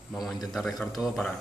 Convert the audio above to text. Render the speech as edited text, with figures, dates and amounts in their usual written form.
Vamos a intentar dejar todo para